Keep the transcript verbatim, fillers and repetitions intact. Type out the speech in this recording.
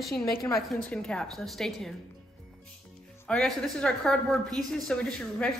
Making my coonskin cap, so stay tuned. Alright guys, so this is our cardboard pieces. So we just measured.